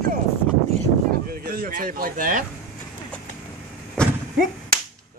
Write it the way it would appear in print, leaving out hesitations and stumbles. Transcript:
Videotape like that.